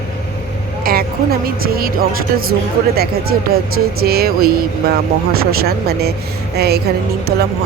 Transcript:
এখন আমি যেই অংশটা জুম করে দেখাচ্ছি ওটা হচ্ছে যে ওই মহাশ্মশান, মানে এখানে নিমতলা।